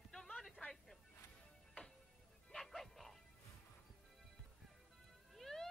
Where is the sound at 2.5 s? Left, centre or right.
Centre.